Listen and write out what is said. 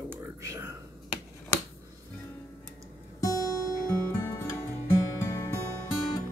Words.